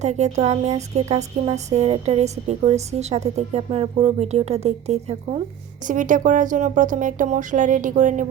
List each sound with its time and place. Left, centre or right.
0.0 s speech: right